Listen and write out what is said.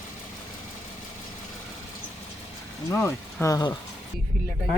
নয়। হ্যাঁ হ্যাঁ।